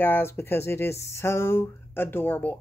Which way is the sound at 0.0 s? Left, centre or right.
Left.